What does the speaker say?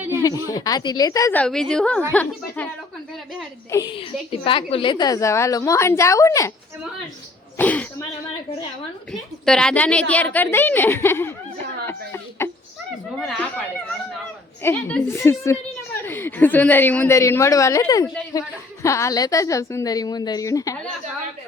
હાથી લેતા જાવ, બીજું હું. પછી આ લોકોને ઘરે બેહાડી દે. તે પાકું લેતા જાવ. હાલો મોહન, જાવું ને? એ મોહન, તમારે અમારા ઘરે આવવાનું છે. તો રાધાને તૈયાર કરી દઈ ને. સુંદરી મુંદરી મળવા લેતા, હા, લેતા જાવ સુંદરી મુંદરી ને.